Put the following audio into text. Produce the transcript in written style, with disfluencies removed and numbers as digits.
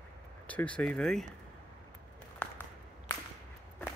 2CV.